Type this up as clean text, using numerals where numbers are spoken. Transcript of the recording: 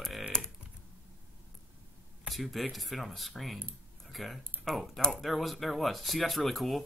Too big to fit on the screen. Okay. Oh, there it was. See, that's really cool.